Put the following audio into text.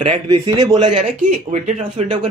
Tracked भी। इसीलिए बोला जा रहा है कि winter transfer window अगर